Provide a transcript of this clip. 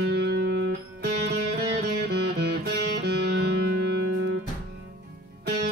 (no speech)